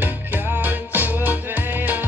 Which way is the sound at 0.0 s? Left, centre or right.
Right.